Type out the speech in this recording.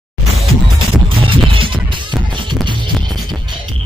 (no speech)